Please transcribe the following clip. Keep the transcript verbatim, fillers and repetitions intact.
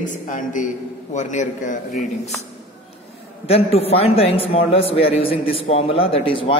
And the vernier uh, readings. Then to find the Young's modulus, we are using this formula, that is y.